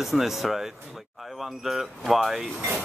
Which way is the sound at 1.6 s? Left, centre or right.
Centre.